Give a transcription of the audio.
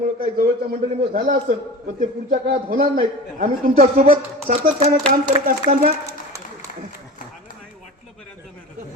काही जवळच्या मंडळीमुळे झालं असेल, पण ते पुढच्या काळात होणार नाही. आम्ही तुमच्या सोबत सातत्यानं काम करत असताना.